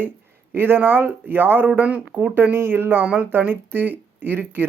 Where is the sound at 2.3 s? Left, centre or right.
Right.